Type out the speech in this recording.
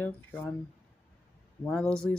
If you're on one of those leaves.